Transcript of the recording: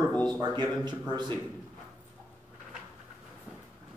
Approvals are given to proceed.